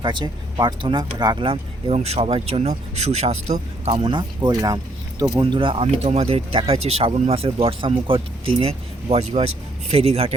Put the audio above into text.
কাছে প্রার্থনা রাখলাম এবং সবার জন্য সুস্বাস্থ্য কামনা করলাম। তো বন্ধুরা, আমি তোমাদের দেখাচ্ছি শ্রাবণ মাসের বর্ষা মুখর দিনে বজবজ ফেরিঘাটে।